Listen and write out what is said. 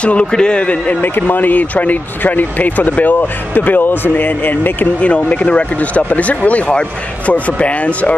Lucrative and making money and trying to pay for the bills and making, you know, making the records and stuff. But is it really hard for bands?